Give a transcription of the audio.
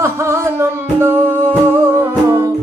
মহানন্দ।